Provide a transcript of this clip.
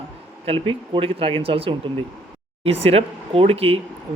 కలిపి కోడికి త్రాగించాల్సి ఉంటుంది. ఈ సిరప్ కోడికి.